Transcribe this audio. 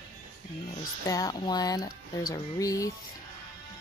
And there's that one. There's a wreath.